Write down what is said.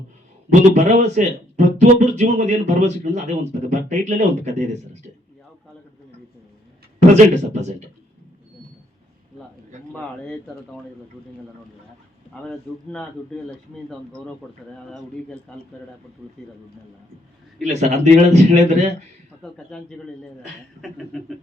ಒಂದು ಭರವಸೆ, ಪ್ರತಿಯೊಬ್ಬರ ಜೀವನಕ್ಕೆ ಒಂದು ಏನು ಭರವಸೆ ಇಟ್ಕೊಂಡು ಅದೇ ಒಂದು ಕತೆ. ಟೈಟ್ಲಲ್ಲೇ ಒಂದು ಕತೆ ಇದೆ ಸರ್, ಅಷ್ಟೇ. ಯಾವ ಕಾಲಘಟ್ಟದಲ್ಲಿ ನಡೀತದೆ? Present sir, present. ಅಲ್ಲ, ತುಂಬ ಹಳೇ ಥರ ತೊಗೊಂಡಿಲ್ಲ ಶೂಟಿಂಗ್ ಎಲ್ಲ ನೋಡಿದ್ರೆ. ಆಮೇಲೆ ದುಡ್ಡನ್ನ, ದುಡ್ಡಿಗೆ ಲಕ್ಷ್ಮಿ ಅಂತ ಒಂದು ಗೌರವ ಕೊಡ್ತಾರೆ. ಅದ ಹುಡುಗಿ ಕೈಲಿ ಕಾಲು ಕರಡೆ ಹಾಕೊಂಡು ತುಳಿತೀರ ದುಡ್ಡನ್ನೆಲ್ಲ. ಇಲ್ಲ ಸರ್, ಅಂತ ಹೇಳಿದ್ರೆ ಪಕ್ಕದ ಖಜಾಂಚಿಗಳು ಇಲ್ಲೇ ಇದ್ದಾರೆ.